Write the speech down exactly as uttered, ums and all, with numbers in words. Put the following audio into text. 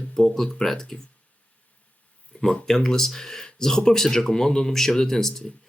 Поклик предків. МакКендлес захопився Джеком Лондоном ще в дитинстві.